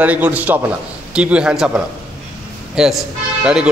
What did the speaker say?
Ready, good, stop అన్న. Keep you hands up అన్న. Yes, ready, good.